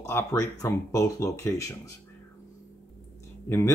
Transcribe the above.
Operate from both locations. In this